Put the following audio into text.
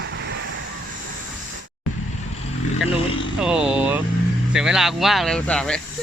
อยู่ชั้นนู้นโอ้โห เสียเวลากูมากเลยอุตส่าห์ไป